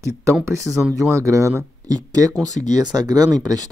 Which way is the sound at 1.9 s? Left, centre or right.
Right.